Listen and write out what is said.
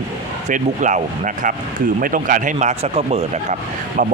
Facebook เรานะครับ คือไม่ต้องการให้มาร์คซักเกอร์เบิร์กนะครับมา